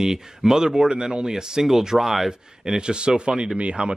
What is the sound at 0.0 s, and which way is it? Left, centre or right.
Speech, centre.